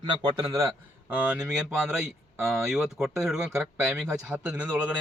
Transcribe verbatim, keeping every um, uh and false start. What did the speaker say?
ಕೊಟ್ಟನಂದ್ರ ನಿಮಗೇನಪ್ಪ ಅಂದ್ರೆ ಇವತ್ತು ಕೊಟ್ಟ ಹಿಡ್ಕೊಂಡು ಕರೆಕ್ಟ್ ಟೈಮಿಂಗ್ ಹಚ್ಚಿ ಹತ್ತು ದಿನದ ಒಳಗಡೆ.